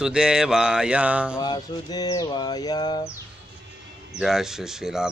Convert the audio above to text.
వాసుదేవాయ. వాసుదేవాయ. జయ శ్రీ శ్రీ.